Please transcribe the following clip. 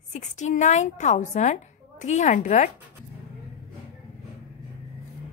69,300.